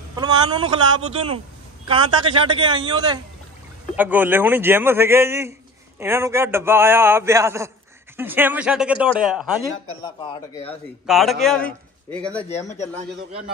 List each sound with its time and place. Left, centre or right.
0.1 s a man's voice: centre
10.5 s a man's voice: centre
11.1 s a man's voice: centre
12.4 s a man's voice: left